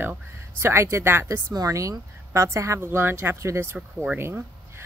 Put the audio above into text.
So I did that this morning. About to have lunch after this recording.